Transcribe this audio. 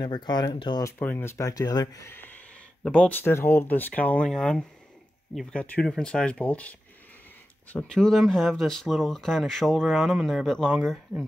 Never caught it until I was putting this back together. The bolts that hold this cowling on, you've got two different size bolts. So two of them have this little kind of shoulder on them, and they're a bit longer, and